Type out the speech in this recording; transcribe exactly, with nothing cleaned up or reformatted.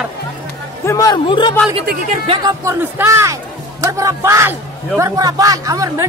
ତୁଇ ମୋର ମୁଣ୍ଡର ବାଲ କେ ଦେଖିକି ବ୍ରେକଅପ୍ କରଲୁସ୍ ତାଇ। ତୋର ପରା ବାଲ, ତୋର ପରା ବାଲ ଆମର।